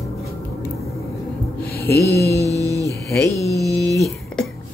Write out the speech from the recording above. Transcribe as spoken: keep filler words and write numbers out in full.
Hey, hey.